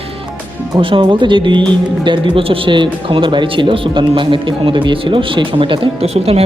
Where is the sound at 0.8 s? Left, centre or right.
Right.